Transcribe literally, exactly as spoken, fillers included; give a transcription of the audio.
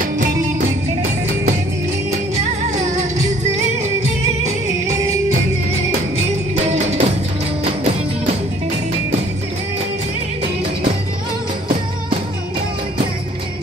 Eminem güzelim.